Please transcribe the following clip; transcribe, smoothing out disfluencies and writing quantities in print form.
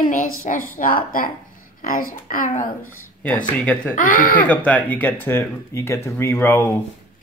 Miss a shot that has arrows. Yeah, so you get to, if you pick up that, you get to re-roll.